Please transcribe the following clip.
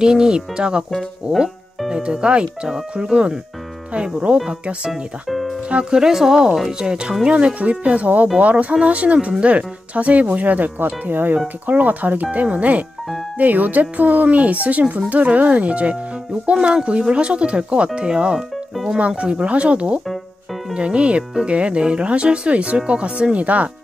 그린이 입자가 곱고 레드가 입자가 굵은 타입으로 바뀌었습니다. 자, 그래서 이제 작년에 구입해서 모아로 산화하시는 분들 자세히 보셔야 될 것 같아요. 이렇게 컬러가 다르기 때문에. 근데 이 제품이 있으신 분들은 이제 요거만 구입을 하셔도 될 것 같아요. 요거만 구입을 하셔도 굉장히 예쁘게 네일을 하실 수 있을 것 같습니다.